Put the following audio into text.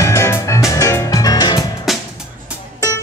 (no speech)